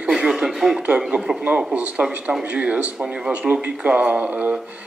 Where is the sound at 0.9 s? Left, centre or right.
Centre.